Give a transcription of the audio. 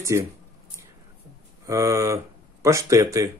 Паштети.